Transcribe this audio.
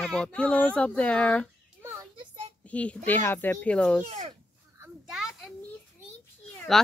Have our pillows up there. They have their pillows. Dad and me sleep here.